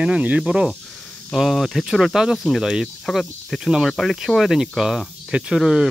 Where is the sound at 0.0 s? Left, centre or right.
Right.